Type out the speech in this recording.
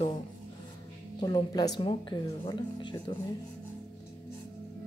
Dans l'emplacement que, voilà, que j'ai donné.